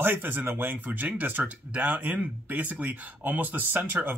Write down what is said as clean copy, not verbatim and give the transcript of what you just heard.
Life is in the Wangfujing district, down in basically almost the center of